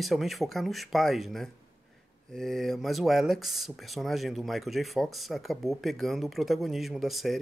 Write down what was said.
Inicialmente focar nos pais, né? Mas o Alex, o personagem do Michael J. Fox, acabou pegando o protagonismo da série.